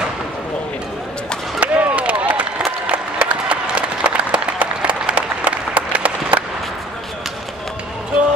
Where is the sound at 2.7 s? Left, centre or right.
Right.